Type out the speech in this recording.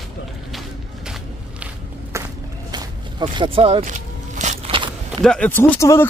Hast verzahlt? Ja, jetzt rufst du, wenn du